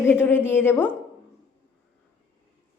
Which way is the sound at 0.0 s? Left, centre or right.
Centre.